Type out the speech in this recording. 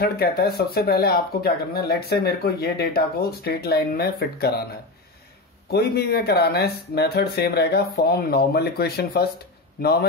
कहता है सबसे पहले आपको क्या करना है, लेट से मेरे को ये डेटा को स्ट्रेट लाइन में फिट कराना है, कोई भी में कराना है, मेथड सेम रहेगा। Form normal equation first. Normal